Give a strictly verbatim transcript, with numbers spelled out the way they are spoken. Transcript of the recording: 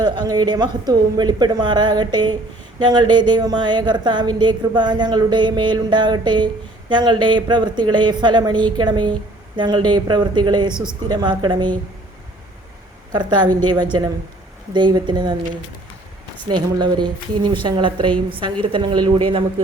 അങ്ങയുടെ മഹത്വവും വെളിപ്പെടുമാറാകട്ടെ. ഞങ്ങളുടെ ദൈവമായ കർത്താവിന്റെ കൃപ ഞങ്ങളുടെ മേലുണ്ടാകട്ടെ. ഞങ്ങളുടെ പ്രവൃത്തികളെ ഫലമണിയിക്കണമേ. ഞങ്ങളുടെ പ്രവൃത്തികളെ സുസ്ഥിരമാക്കണമേ. കർത്താവിന്റെ വചനം. ദൈവത്തിന് നന്ദി. സ്നേഹമുള്ളവരെ, ഈ നിമിഷങ്ങളത്രയും സങ്കീർത്തനങ്ങളിലൂടെ നമുക്ക്.